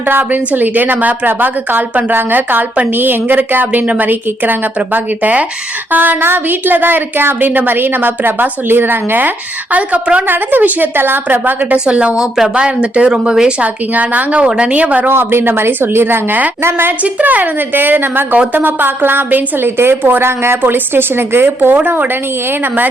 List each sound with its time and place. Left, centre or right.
0.1 s speech: right
9.7 s speech: right
10.2 s speech: right
11.9 s speech: right
12.1 s speech: centre
13.6 s speech: right
15.0 s a woman's voice: right
17.0 s a woman's voice: right
20.6 s a woman's voice: right